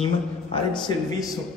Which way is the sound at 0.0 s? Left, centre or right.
Left.